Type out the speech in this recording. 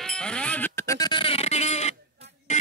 Raja.